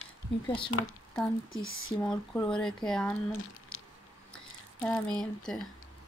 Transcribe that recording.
Mi piacciono tantissimo il colore che hanno, veramente.